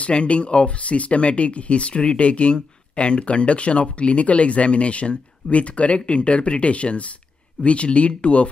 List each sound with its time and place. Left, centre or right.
0.0 s speech: left